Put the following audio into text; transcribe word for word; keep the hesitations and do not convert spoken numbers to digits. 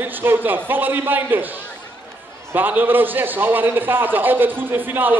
Winschoten, Valerie Meinders. Baan nummer zes, hou haar in de gaten. Altijd goed in finale.